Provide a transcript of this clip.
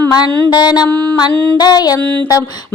మండనం మండయంతం.